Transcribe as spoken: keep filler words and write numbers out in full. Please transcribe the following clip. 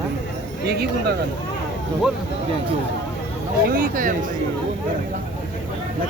एक ही टाका. बोल. शिवही काय?